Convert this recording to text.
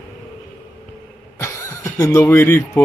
Новий рік.